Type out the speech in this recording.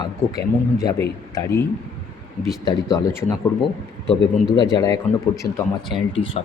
ভাগ্য কেমন যাবে তারই বিস্তারিত আলোচনা করব। তবে বন্ধুরা, যারা এখনও পর্যন্ত আমার চ্যানেলটি